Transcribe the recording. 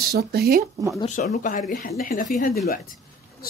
الشطه اهي، وما أقدرش أقول لكم على الريحة اللي إحنا فيها دلوقتي.